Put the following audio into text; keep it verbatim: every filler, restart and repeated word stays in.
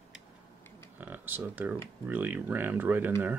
uh, so that they're really rammed right in there.